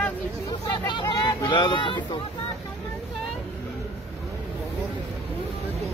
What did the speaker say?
Cuidado un poquito.